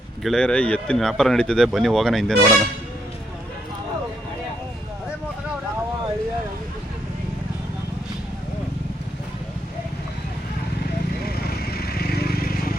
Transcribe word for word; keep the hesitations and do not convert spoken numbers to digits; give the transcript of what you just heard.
ಗೆಳೆಯರೇ, ಎತ್ತಿನ ವ್ಯಾಪಾರ ನಡೀತಿದೆ, ಬನ್ನಿ ಹೋಗೋಣ, ಹಿಂದೆ ನೋಡೋಣ.